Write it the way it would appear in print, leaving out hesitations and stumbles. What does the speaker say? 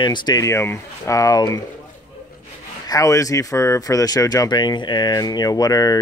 Stadiem. How is he for the show jumping, and you know, what are